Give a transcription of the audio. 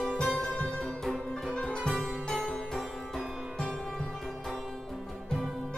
(no speech)